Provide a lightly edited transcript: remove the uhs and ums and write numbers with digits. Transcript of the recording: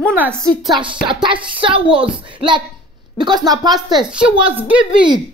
Muna see Tasha. Tasha was like, because na past tense, she was giving.